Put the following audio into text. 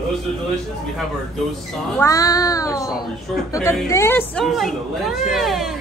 Those are delicious. We have our dosan. Wow. Like strawberry shortcake. Look at this. Oh my God.